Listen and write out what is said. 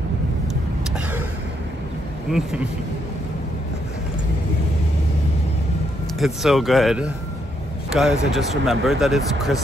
It's so good. Guys, I just remembered that it's Chris.